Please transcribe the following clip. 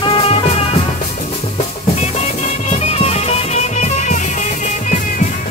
(no speech)